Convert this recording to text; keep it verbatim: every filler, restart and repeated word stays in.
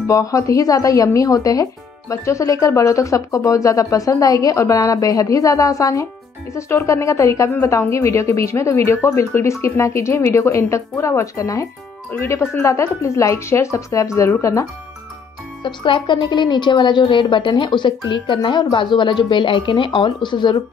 बहुत ही ज़्यादा यम्मी होते हैं। बच्चों से लेकर बड़ों तक सबको बहुत ज़्यादा पसंद आएंगे और बनाना बेहद ही ज़्यादा आसान है। इसे स्टोर करने का तरीका भी मैं बताऊंगी वीडियो के बीच में, तो वीडियो को बिल्कुल भी स्किप ना कीजिए, वीडियो को एंड तक पूरा वॉच करना है। और वीडियो पसंद आता है तो please like share subscribe ज़रूर करना। सब्सक्राइब करने के लिए नीचे वाला जो रेड बटन है उसे क्लिक करना है और बाजू वाला जो बेल आइकन है ऑल उसे ज़रूर।